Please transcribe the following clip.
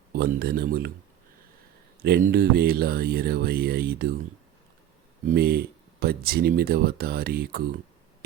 వందనములు. 2025 మే 18వ తారీఖు.